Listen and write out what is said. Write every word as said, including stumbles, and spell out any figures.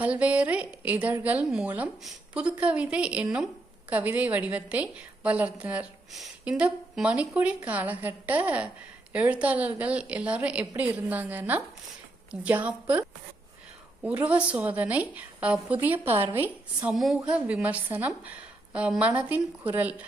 பல்வேறு இதழ்கள் மூலம் புதுக்கவிதை என்னும் கவிதை வடிவத்தை வளர்த்தனர். இந்த மணிக்கொடி காலகட்ட எழுத்தாளர்கள் எல்லாரும் எப்படி இருந்தாங்கன்னா, யாப்பு, உருவ சோதனை, புதிய பார்வை, சமூக விமர்சனம், மனதின் குரல்.